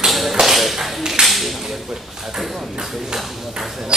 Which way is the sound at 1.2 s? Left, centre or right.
Right.